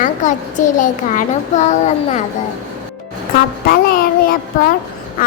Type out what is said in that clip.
ഞാൻ കൊച്ചിയിലേക്കാണ് പോകുന്നത്. കപ്പലേറിയപ്പോൾ.